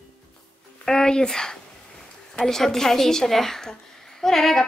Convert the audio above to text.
Aiuto. Alice, è difficile. Ora raga,